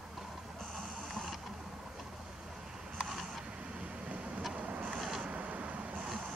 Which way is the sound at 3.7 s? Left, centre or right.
Right.